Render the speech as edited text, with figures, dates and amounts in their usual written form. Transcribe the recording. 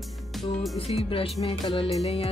तो इसी ब्रश में कलर ले लें या।